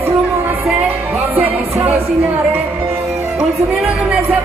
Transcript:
Frumoase, seri extraordinare. Mulțumim lui Dumnezeu.